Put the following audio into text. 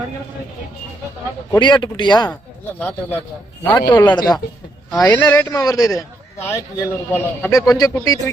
கொடியாட்டு குட்டியா? நாட்டு வெள்ளாடு தான். என்ன ரேட்டுமா வருது இது? 1700 ரூபாய். அப்படியே கொஞ்சம் குட்டி தூக்கி.